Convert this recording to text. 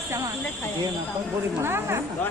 দিয়ে না, গরিব মানুষ।